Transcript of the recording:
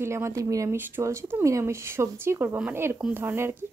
আমাদের নিরামিষ চলছে, তো নিরামিষ সবজি করবো, মানে এরকম ধরনের আর কি।